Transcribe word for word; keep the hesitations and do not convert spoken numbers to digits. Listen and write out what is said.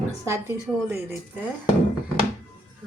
சட்டி சூடு இருக்கு.